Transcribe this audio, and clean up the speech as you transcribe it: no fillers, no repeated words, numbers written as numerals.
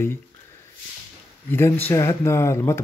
إذا شاهدنا المطبخ.